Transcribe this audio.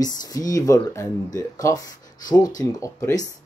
With fever and cough, shortening of breath.